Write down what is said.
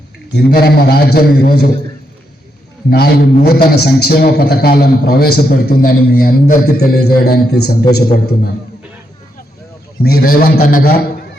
ఇందిరమ్మ రాజ్యం ఈరోజు 4 నూతన సంక్షేమ పథకాలను ప్రవేశపెడుతుందని మీ అందరికీ తెలియజేయడానికి సంతోషపడుతున్నాను. మీ రేవంత్ అన్నగా.